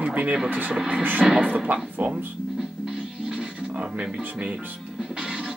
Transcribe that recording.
You've been able to sort of push them off the platforms. Or maybe just me, just.